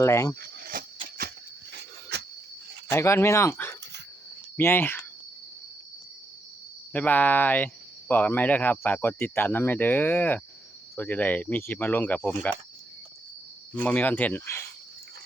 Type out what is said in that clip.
แลง ไปก่อนพี่น้อง เมีย บ๊ายบาย พ้อกันใหม่เด้อครับ ฝากกดติดตามนำแหน่เด้อ เพื่อจะได้มีคลิปมาลงกับผมกะบ่มีคอนเทนต์